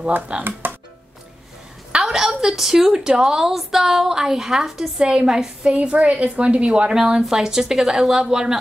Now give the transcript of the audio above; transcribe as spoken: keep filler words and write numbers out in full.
Love them. Out of the two dolls, though, I have to say my favorite is going to be Watermelon Slice, just because I love watermelon.